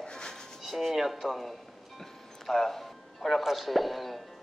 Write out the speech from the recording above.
신인이었던 나야 활약할 수 있는.